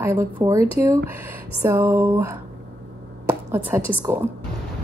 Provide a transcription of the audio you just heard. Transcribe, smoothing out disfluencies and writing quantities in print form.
I look forward to. So let's head to school.